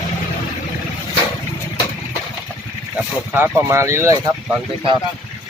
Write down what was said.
ครับลูกค้าก็มาเรื่อยๆครับ ตอนเช้า